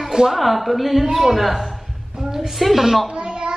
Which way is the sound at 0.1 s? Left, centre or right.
Centre.